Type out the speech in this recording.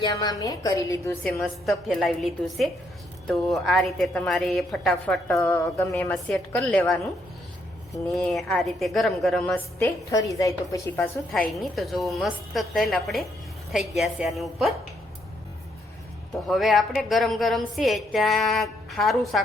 મેં કરી લીધું છે, મસ્ત ફેલાવી લીધું છે. તો આ રીતે તમારે ફટાફટ ગમે એમાં સેટ કરી લેવાનું ને આ રીતે ગરમ ગરમ જ તે ઠરી જાય તો પછી પાછું થાય નહીં. તો જો મસ્ત તેલ આપણે થઈ ગયા છે આની ઉપર. તો હવે આપણે ગરમ ગરમ છે ત્યાં સારું.